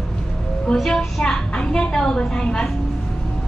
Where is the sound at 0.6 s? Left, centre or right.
Centre.